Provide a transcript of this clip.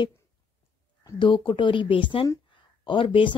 2 कटोरी बेसन, और बेसन।